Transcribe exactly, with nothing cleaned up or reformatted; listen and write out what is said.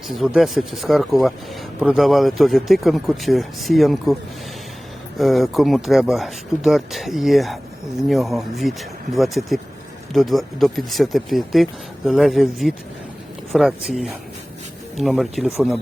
З Одеси чи з Харкова продавали теж тиканку чи сіянку. Е, Кому треба, Штутгарт є, в нього від двадцяти до два- до п'ятдесяти п'яти, залежить від фракції. Номер телефона.